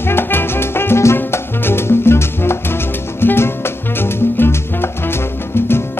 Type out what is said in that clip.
(no speech)